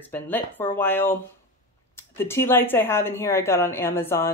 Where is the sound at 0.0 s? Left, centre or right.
Centre.